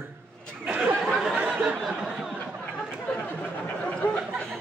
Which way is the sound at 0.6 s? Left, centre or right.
Right.